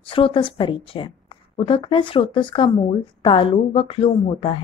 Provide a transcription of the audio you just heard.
स्रोतस परिचय। उदकवह स्रोतस का मूल तालु व क्लोम होता है।